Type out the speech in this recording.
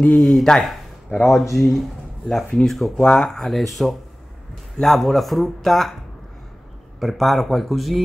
Quindi dai, per oggi la finisco qua, adesso lavo la frutta, preparo qualcosina.